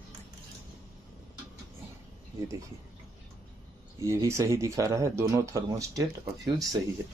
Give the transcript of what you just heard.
ये देखिए, ये भी सही दिखा रहा है, दोनों थर्मोस्टेट और फ्यूज सही है।